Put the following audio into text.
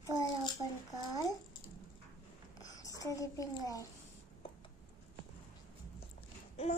Open call sleeping line.